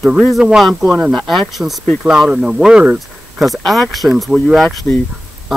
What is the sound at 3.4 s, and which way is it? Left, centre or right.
Speech, centre.